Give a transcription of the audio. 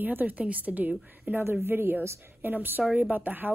Other things to do and other videos, and I'm sorry about the house.